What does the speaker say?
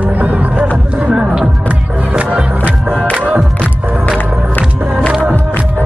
يلا كلشي معانا.